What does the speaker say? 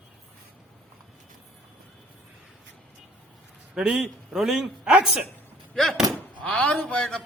Ready, rolling, action. ఏ ఆరు బయట.